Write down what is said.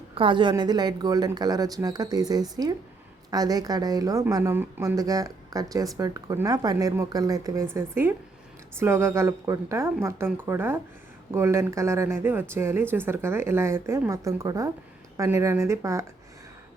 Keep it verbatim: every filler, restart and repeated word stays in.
కాజు అనేది light golden colour వచ్చినాక తీసేసి అదే కడాయిలో మనం ముందుగా కట్ చేసి పెట్టుకున్న పన్నీర్ ముక్కలను అయితే వేసేసి స్లోగా కలుపుకుంటా మొత్తం కూడా గోల్డెన్ కలర్ అనేది వచ్చేయాలి. చూసారు కదా, ఇలా అయితే మొత్తం కూడా పన్నీర్ అనేది పా.